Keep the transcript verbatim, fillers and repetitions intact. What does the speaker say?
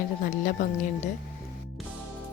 നല്ല ഭംഗിയുണ്ട്.